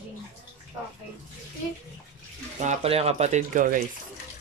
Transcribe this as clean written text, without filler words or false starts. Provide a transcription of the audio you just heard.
Okay. Ito nga pala yung kapatid ko, guys.